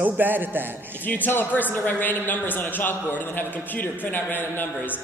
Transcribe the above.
bad at that. If you tell a person to write random numbers on a chalkboard and then have a computer print out random numbers,